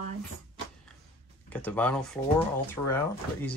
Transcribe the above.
Got the vinyl floor all throughout for easy